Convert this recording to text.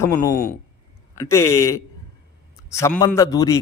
అంటే సంబంధ.